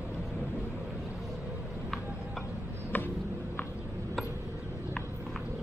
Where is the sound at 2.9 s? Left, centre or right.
Left.